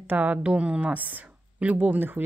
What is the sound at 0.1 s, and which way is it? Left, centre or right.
A woman's voice, right.